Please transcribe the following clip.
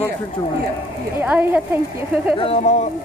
Picture. Yeah, thank you.